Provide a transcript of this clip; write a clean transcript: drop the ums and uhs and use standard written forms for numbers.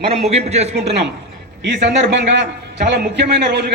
మనం ముగింపు చేసుకుంటున్నాం. ఈ సందర్భంగా చాలా ముఖ్యమైన రోజుగా.